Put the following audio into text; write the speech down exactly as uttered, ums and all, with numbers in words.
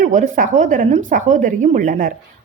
ஒரு சகோதரனும் சகோதரியும் உள்ளனர்.